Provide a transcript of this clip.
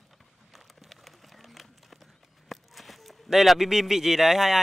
Đây là bim bim vị gì đấy hai anh?